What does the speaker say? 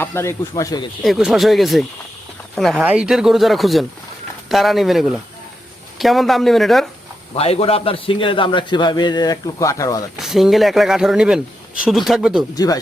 আপনার 21 মাস হয়ে গেছে। 21 মাস হয়ে গেছে। মানে হাইটের গরু যারা খুঁজেন তারা নেবেন এগুলো। কেমন দাম নেবেন এটার? ভাই গোটা আপনার সিঙ্গেলের দাম রাখছি ভাই 1,18,000। সিঙ্গেল 1,18,000 নেবেন, সুযোগ থাকবে তো? জি ভাই।